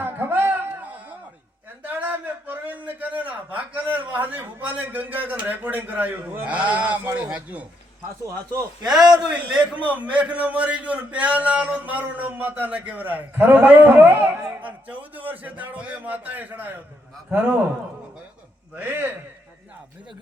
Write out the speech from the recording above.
ખમા. એંદાડા મેં પરવીન ને કને ના ભા કને વાહની ભૂપાને ગંગા કને રેકોર્ડિંગ કરાયું હતું. હા, મારી હાચું. હાસો હાસો. કે તું લેખમાં મેખ ન મારી જો ને બે ના આલો તો મારું નામ માતા ન કેવરાય. ખરો ભાઈ, ખરો. અને 14 વર્ષે દાડો મેં માતાએ ચડાયો હતો. ખરો. ભાઈ.